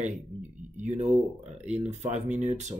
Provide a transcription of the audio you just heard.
you know, in 5 minutes.